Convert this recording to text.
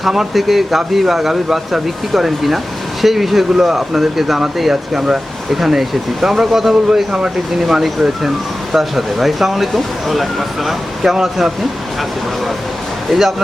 খামার থেকে গাভী বা গাভীর বাচ্চা বিক্রি করেন কিনা সেই বিষয়গুলো আপনাদেরকে জানাতেই আজকে আমরা এখানে এসেছি। তো আমরা কথা বলবো এই খামারটির যিনি মালিক রয়েছেন তার সাথে। ভাই, আসসালামু আলাইকুম। ওয়ালাইকুম আসসালাম। কেমন আছেন আপনি? আছি, ভালো আছি। এই যে আপনার